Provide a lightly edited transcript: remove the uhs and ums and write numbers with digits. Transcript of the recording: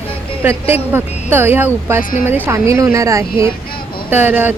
प्रत्येक भक्त ह्या उपासनेमध्ये सामील होणार आहेत. तर.